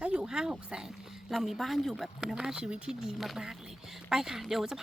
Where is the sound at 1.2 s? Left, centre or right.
Centre.